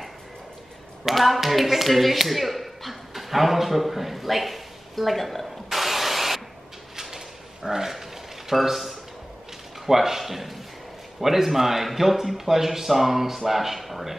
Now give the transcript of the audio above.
Rock, paper, scissors, shoot. How much whipped cream? Like a little. All right, first question. What is my guilty pleasure song slash artist?